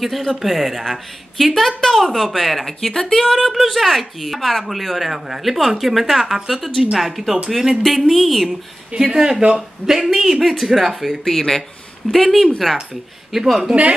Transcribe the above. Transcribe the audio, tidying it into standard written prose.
Κοίτα εδώ πέρα. Κοίτα το εδώ πέρα. Κοίτα τι ωραίο μπλουζάκι. Πάρα πολύ ωραία αγορά. Λοιπόν, και μετά αυτό το τζινάκι, το οποίο είναι denim. Κοίτα εδώ. Denim, έτσι γράφει. Τι είναι. Denim γράφει. Λοιπόν, το οποίο